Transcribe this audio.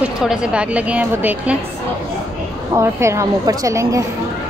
कुछ थोड़े से बैग लगे हैं, वो देख लें और फिर हम ऊपर चलेंगे।